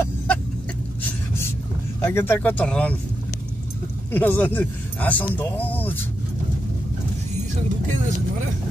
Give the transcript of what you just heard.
Aquí está el cotorrón. No son, ah, son dos. Sí, son duques de Sonora.